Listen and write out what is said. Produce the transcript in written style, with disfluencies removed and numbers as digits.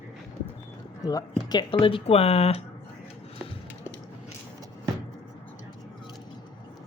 ละแกะกันเลยดีกว่า